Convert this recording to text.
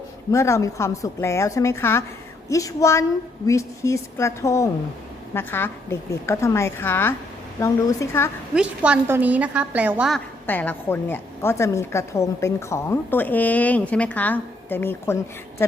เมื่อเรามีความสุขแล้วใช่ไหมคะ Each one with his กระทงนะคะเด็กๆก็ทำไมคะ ลองดูสิคะ which one ตัวนี้นะคะ แปลว่าแต่ละคนเนี่ยก็จะมีกระทงเป็นของตัวเองใช่ไหมคะ จะมีคนจะ